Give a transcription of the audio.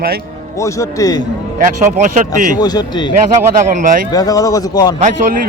ভাই? 65। 165। 165। বেচা কথা কোন ভাই? বেচা কথা কইছি কোন? ভাই 40।